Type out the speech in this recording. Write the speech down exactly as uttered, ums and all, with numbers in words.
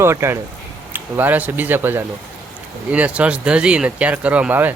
અટાણે વારસ બીજા પજાનો, એને સસ ધજીને તૈયાર કરવામાં આવે.